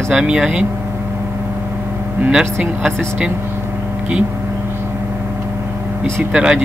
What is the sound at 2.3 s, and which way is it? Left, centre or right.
Speech, centre.